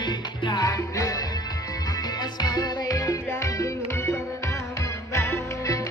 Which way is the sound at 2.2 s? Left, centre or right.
Left.